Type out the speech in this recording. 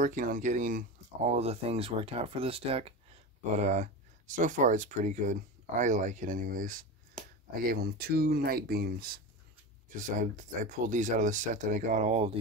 Working on getting all of the things worked out for this deck, but so far it's pretty good. I like it anyways. I gave them 2 Nightbeams because I pulled these out of the set that I got all of